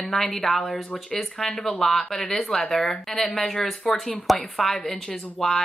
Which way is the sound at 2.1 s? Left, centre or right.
Left.